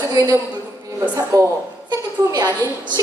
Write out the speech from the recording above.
가지고 있는 뭐 생필품이 아닌.